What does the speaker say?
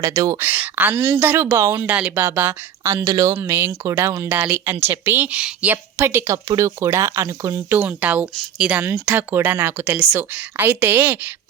అందరూ బాగుండాలి బాబా, అందులో మేం కూడా ఉండాలి అని చెప్పి ఎప్పటికప్పుడు కూడా అనుకుంటూ ఉంటావు. ఇదంతా కూడా నాకు తెలుసు. అయితే.